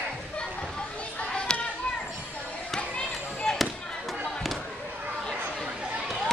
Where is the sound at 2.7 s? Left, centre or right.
Centre.